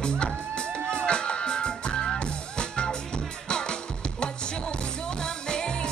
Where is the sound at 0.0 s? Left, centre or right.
Left.